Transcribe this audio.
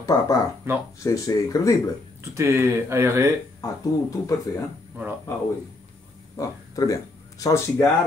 Pas. Non. C'est incredible. Tout est aéré. Ah, tout parfait, hein? Voilà. Ah oui. Ah, très bien. Ça, le cigare.